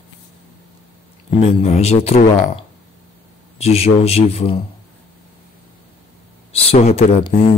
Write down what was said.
Ménage à Trois, de Jorge Ivan. Sorrateiramente.